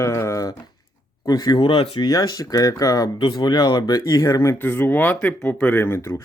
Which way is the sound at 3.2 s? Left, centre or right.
Left.